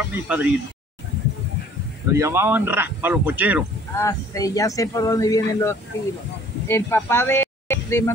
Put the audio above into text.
Mi padrino. Lo llamaban Ráspalo Cochero. Ah, sí, ya sé por dónde vienen los tiros. El papá de